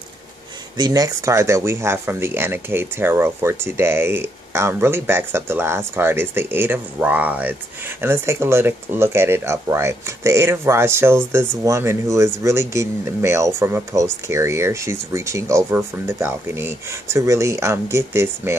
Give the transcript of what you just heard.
The next card that we have from the Anakay Tarot for today really backs up the last card, is the Eight of Rods. And let's take a look at it upright. The Eight of Rods shows this woman who is really getting mail from a post carrier. She's reaching over from the balcony to really get this mail.